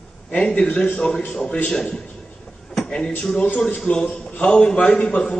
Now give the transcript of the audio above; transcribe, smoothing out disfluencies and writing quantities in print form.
And the results of its operation. And it should also disclose how and why the performance.